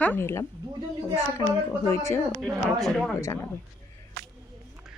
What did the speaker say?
নিলাম। অবশ্য কেমন হয়েছে আপনারা কমেন্ট করে জানাবেন।